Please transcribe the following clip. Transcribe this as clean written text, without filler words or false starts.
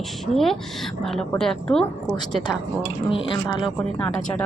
মিশিয়ে ভালো করে একটু কষতে থাকবো, ভালো করে নাড়াচাড়া।